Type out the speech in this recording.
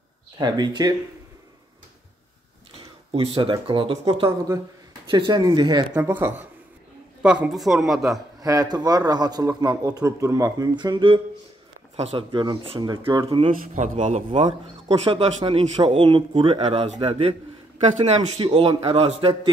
Təbii ki, bu hissə də qladovka otağıdır. Keçən indi həyətinə baxaq. Baxın, bu formada həyəti var, rahatçılıqla oturub durmaq mümkündür. Fasad görüntüsündə gördünüz, podvalı var. Qoşa daşla inşa olunub, quru ərazidədir. Qəti nəmişlik olan ərazidə deyil.